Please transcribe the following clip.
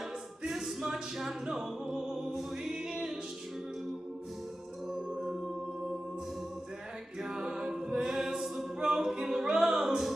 This much I know is true, that God bless the broken road.